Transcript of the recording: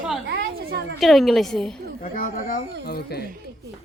কেন ভেঙে লাইছে? তাকাও তাকাও। ওকে।